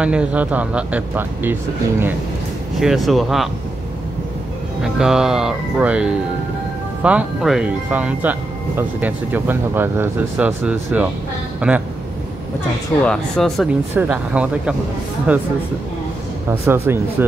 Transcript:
列车长的111年7月15号，那个瑞芳站20:19，它这是424哦，啊没有，我讲错了，4204的，我在干嘛？4244，啊4204。